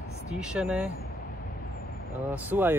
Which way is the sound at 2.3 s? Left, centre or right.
Centre.